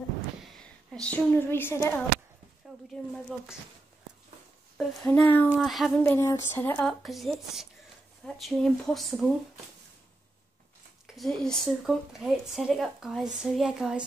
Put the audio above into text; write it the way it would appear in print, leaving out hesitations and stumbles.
As soon as we set it up, I'll be doing my vlogs. But for now, I haven't been able to set it up because it's virtually impossible. Because it is so complicated to set it up, guys. So yeah, guys.